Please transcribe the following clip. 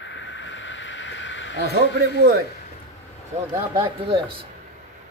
I was hoping it would. So now back to this.